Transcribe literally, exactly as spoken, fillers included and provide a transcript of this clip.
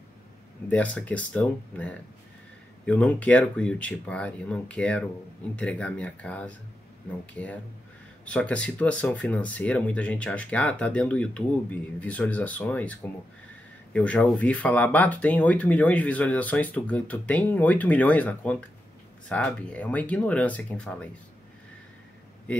Dessa questão, né? Eu não quero que o YouTube pare, eu não quero entregar minha casa, não quero. Só que a situação financeira, muita gente acha que, ah, tá dentro do YouTube, visualizações, como eu já ouvi falar, bah, tu tem oito milhões de visualizações, tu, tu tem oito milhões na conta, sabe? É uma ignorância quem fala isso.